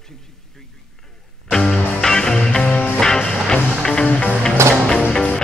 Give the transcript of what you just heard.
2, 3, 4.